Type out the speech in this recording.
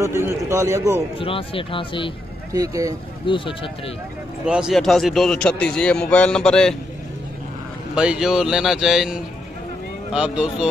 344 अगो। 8488। ठीक है। 236। 8488236 ये मोबाइल नंबर है भाई, जो लेना चाहे आप दोस्तों।